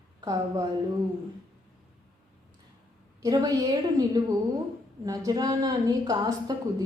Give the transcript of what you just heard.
కవలు. 27 నిలువు నజరానాని కాస్త.